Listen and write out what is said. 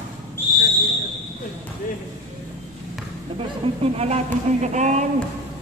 Number 17, Ala, dribbling the ball.